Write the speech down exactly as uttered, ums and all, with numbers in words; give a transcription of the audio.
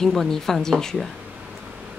苹果泥放进去啊。